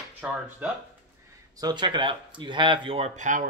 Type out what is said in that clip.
charged up. So check it out. You have your power.